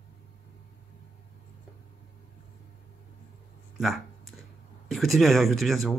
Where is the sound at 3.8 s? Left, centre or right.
Centre.